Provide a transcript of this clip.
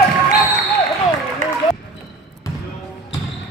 Come on, Lorenzo.